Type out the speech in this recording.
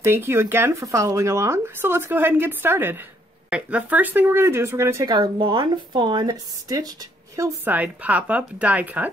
Thank you again for following along. So let's go ahead and get started. All right, the first thing we're going to do is we're going to take our Lawn Fawn Stitched Hillside Pop-Up Die Cut.